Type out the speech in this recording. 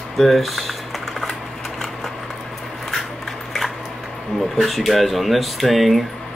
This. I'm gonna put you guys on this thing.